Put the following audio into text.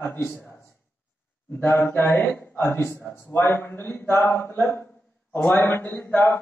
अदिश राशि। दाब क्या है? अदिश राशि। वायुमंडलीय दाब मतलब वायुमंडलीय दाब।